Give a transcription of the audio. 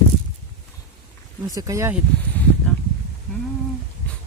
Ось яка ягідка.